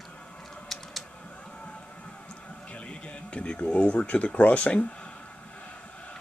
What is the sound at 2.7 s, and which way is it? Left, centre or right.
Speech, left.